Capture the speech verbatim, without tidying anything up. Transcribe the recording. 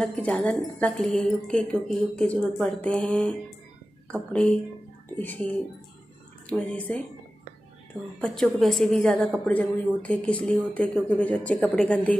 कि ज़्यादा रख लिए युग के, क्योंकि युग के ज़रूरत पड़ते हैं कपड़े, इसी वजह से। तो बच्चों को वैसे भी ज़्यादा कपड़े ज़रूरी होते हैं, किस लिए होते हैं, क्योंकि बच्चे कपड़े गंदे।